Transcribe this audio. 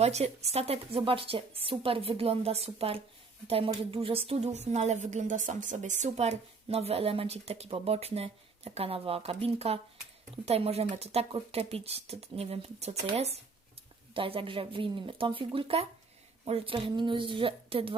Słuchajcie, statek, zobaczcie, super wygląda, super. Tutaj może dużo studów, no ale wygląda sam w sobie super. Nowy elemencik taki poboczny, taka nowa kabinka. Tutaj możemy to tak odczepić, to nie wiem, co jest. Tutaj także wyjmijmy tą figurkę. Może trochę minus, że te dwa.